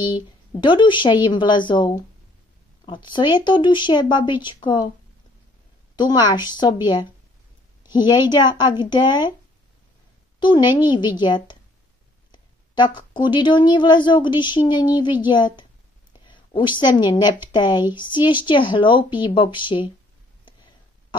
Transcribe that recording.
Do duše jim vlezou. A co je to duše, babičko? Tu máš v sobě. Jejda, a kde? Tu není vidět. Tak kudy do ní vlezou, když ji není vidět? Už se mě neptej, jsi ještě hloupý, Bobši.